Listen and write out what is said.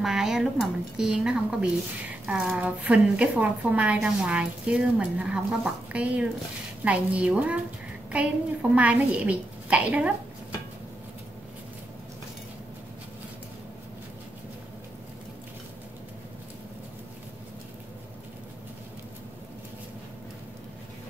Mai á, lúc mà mình chiên nó không có bị phình cái phô mai ra ngoài, chứ mình không có bật cái này nhiều á, cái phô mai nó dễ bị chảy ra lắm.